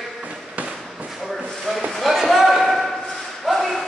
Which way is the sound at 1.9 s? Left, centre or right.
Centre.